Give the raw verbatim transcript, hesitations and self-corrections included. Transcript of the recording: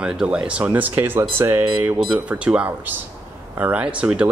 To delay. So in this case, let's say we'll do it for two hours. All right, so we delay.